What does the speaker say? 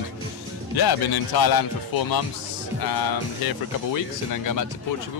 Yeah, I've been in Thailand for 4 months, here for a couple of weeks, and then going back to Portugal.